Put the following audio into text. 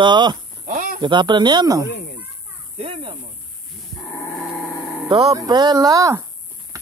¿Qué estás aprendiendo? Sí, mi amor. Topela.